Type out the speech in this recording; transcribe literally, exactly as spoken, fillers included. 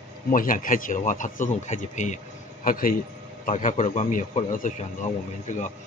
墨线开启的话，它自动开启喷印，还可以打开或者关闭，或者是选择我们这个。